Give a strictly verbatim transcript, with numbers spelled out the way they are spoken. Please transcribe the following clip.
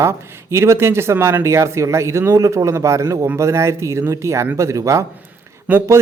ഇരുപത്തിയഞ്ച് ശതമാനം D R C ഉള്ള ഇരുന്നൂറ് ലിറ്റർ കൊള്ളുന്ന ബാരലിന് ഒമ്പതിനായിരത്തി ഇരുന്നൂറ്റി അൻപത് രൂപ. മുപ്പത്.